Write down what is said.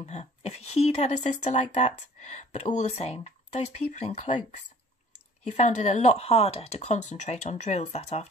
Her if he'd had a sister like that. But all the same, those people in cloaks. He found it a lot harder to concentrate on drills that afternoon.